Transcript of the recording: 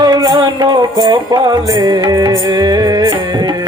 রানো কপালে।